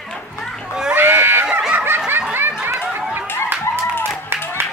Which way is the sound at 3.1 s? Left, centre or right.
Right.